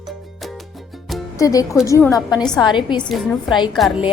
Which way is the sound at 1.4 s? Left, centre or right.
Centre.